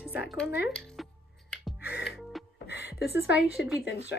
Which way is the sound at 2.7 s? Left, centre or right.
Left.